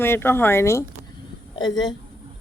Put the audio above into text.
মিনিটও হয়নি। এই যে।